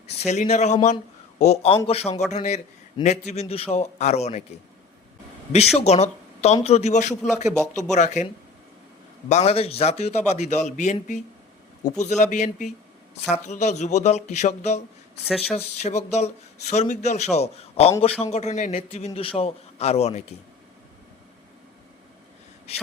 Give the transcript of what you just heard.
সেলিনা রহমান ও অঙ্গ সংগঠনের নেতৃবৃন্দ সহ আরও অনেকে। বিশ্ব গণতন্ত্র দিবস উপলক্ষে বক্তব্য রাখেন বাংলাদেশ জাতীয়তাবাদী দল বিএনপি, উপজেলা বিএনপি, ছাত্রদল, যুবদল, কৃষক দল, স্বেচ্ছাসেবক দল, শ্রমিক দল সহ অঙ্গ সংগঠনের নেতৃবৃন্দ সহ আরও অনেকে।